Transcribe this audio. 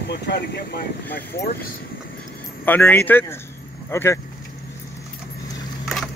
I'm gonna try to get my forks underneath it. Okay.